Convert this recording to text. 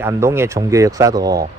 안동의 종교 역사도.